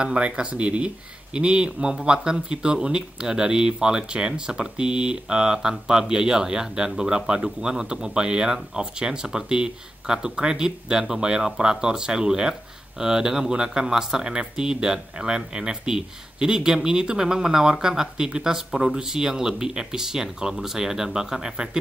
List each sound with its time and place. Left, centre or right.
0.0 s speech: right